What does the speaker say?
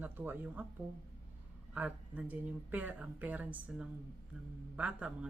Natuwa yung apo at nandiyan ang parents ng bata, mga